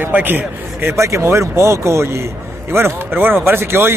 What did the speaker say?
Después hay que mover un poco y bueno, pero bueno, me parece que hoy.